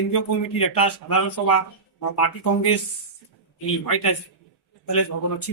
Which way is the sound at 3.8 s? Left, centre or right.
Left.